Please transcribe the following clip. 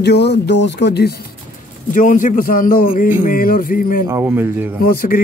जो दोस्त को जिस जोन सी पसंद होगी, मेल और फीमेल, हाँ, वो मिल जाएगा। वो स्क्रीन।